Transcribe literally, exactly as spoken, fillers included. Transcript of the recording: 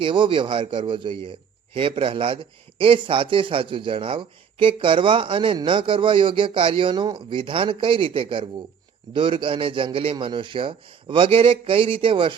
કેવો વ્યવહાર કરવો જોઈએ? હે પ્રહલાદ, એ સાચે સાચું જણાવ કે કરવા અને ન કરવા યોગ્ય કાર્યોનું વિધાન કઈ રીતે કરવું? દુર્ગ અને જંગલી મનુષ્ય વગેરે કઈ રીતે વશ